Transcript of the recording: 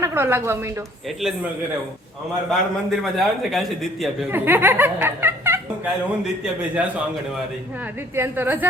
નાનકડો લાગવા માંડ્યો. એટલે જ મેં ઘરે હું અમારે બાર મંદિરમાં જવાનું છે કાલે છે દિત્યા ભેગું. કાલે હું ને દિત્યા બે જાશું આંગણવાડી. હા, દિત્યાન તો રજા.